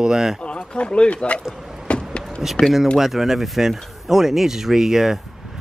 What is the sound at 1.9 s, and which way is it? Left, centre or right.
Vehicle, left.